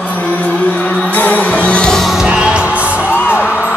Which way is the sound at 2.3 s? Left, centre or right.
Right.